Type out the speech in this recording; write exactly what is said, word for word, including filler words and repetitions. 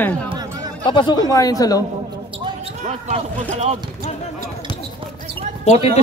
Papasukin mo nga yun sa loob. Boss, pasok po sa loob. fourteen to.